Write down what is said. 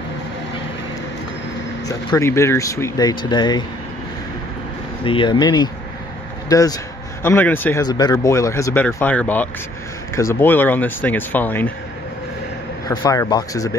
It's a pretty bittersweet day today. The Mini does, I'm not going to say has a better boiler, has a better firebox, because the boiler on this thing is fine. Her firebox is a bit